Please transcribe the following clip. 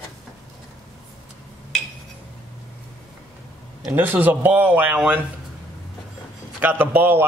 And this is a ball Allen. It's got the ball